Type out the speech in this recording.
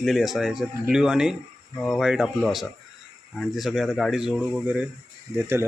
घेतलेली असा. ह्याच्यात ब्ल्यू आणि व्हाईट आपलो असा आणि ते सगळे आता गाडी जोडूक वगैरे देतले.